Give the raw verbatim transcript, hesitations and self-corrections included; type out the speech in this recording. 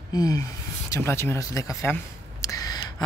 Mm, ce-mi place mirosul de cafea.